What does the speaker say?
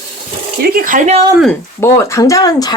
이렇게 갈면 뭐 당장은 잘.